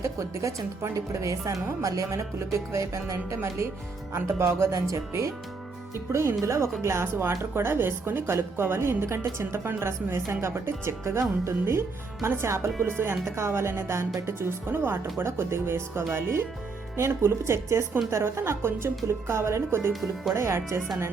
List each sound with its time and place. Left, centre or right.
0.0 s speech: right
19.9 s speech: centre
20.3 s speech: right